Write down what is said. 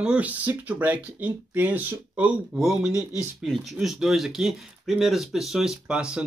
Glamour Secret Black Intenso ou Woman Spirit. Os dois aqui, primeiras impressões, passam.